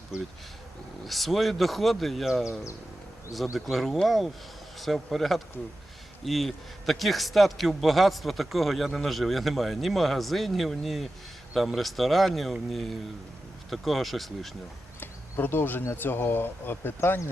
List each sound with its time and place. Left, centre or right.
0.1 s a man's voice: centre
15.0 s speech: left